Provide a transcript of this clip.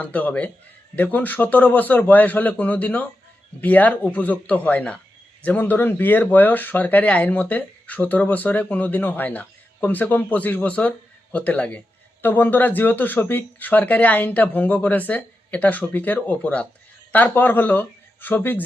জানতে হবে। দেখুন, 17 বছর বয়স হলে কোনোদিনও বিয়ার উপযুক্ত হয় না। যেমন ধরুন, বিয়ের বয়স সরকারি আইন মতে 17 বছরে কোনোদিনও হয় না, কমসে কম 25 বছর হতে লাগে। তো বন্ধুরা, যেহেতু শফিক সরকারি আইনটা ভঙ্গ করেছে, এটা শফিকের অপরাধ। তারপর হলো শফিক।